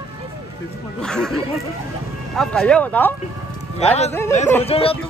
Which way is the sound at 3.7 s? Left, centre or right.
Centre.